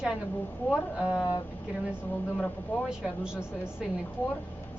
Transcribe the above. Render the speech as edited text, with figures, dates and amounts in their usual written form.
Звичайно, був хор під керівництвом Володимира Поповича, дуже сильний хор.